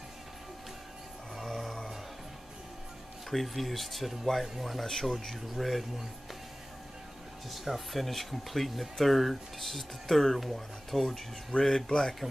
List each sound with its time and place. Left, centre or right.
1.3 s music: centre
3.3 s speech: centre
7.5 s speech: centre
11.5 s speech: left
11.9 s speech: centre